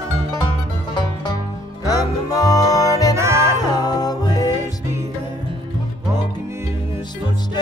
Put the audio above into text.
Come the morning, I'll always be there, walking in his footsteps.